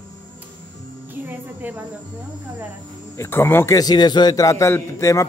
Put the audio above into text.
¿Qué de ese tema? No tenemos que hablar así. Es como que si de eso se trata el tema.